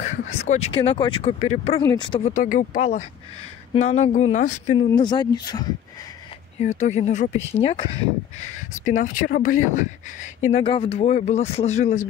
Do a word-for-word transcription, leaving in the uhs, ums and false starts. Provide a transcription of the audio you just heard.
С кочки на кочку перепрыгнуть, что в итоге упала на ногу, на спину, на задницу. И в итоге на жопе синяк. Спина вчера болела. И нога вдвое была сложилась.